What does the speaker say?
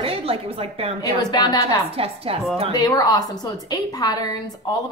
Like it was like bam, bam, It was bam, bam, bam. Test, test, test. Cool. Done. They were awesome. So it's 8 patterns. All of